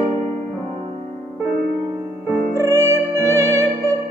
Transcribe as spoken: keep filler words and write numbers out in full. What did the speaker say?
Remember.